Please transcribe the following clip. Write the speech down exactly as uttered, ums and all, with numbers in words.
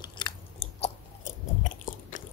(no speech)